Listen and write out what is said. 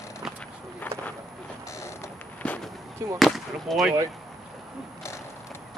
Two more. Good boy.